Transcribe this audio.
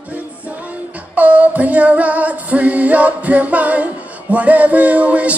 Open your heart, free up your mind. Whatever you wish.